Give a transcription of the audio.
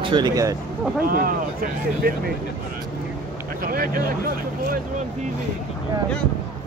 It's really good. Oh, thank you. Where the boys are on TV. Yeah.